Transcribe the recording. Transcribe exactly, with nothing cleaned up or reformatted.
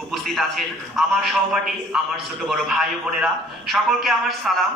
উপস্থিত আছেন আমার সহপাঠী, আমার ছোট বড় ভাই ও বোনেরা, সকলকে আমার সালাম।